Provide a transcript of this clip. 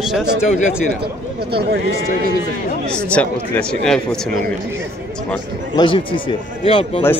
36. 36800. تبارك الله. الله يجيب التيسير. يا رب. الله.